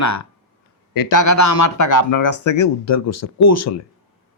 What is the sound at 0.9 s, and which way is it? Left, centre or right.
Speech, left.